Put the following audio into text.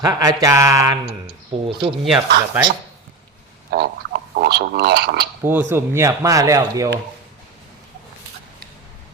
พระอาจารย์ ปู่ซุ่มเงียบแล้วไป เออ ปู่ซุ่มเงียบ ปู่ซุ่มเงียบมาแล้วเดียว